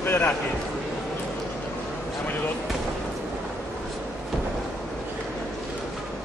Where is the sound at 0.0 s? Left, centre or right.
Left.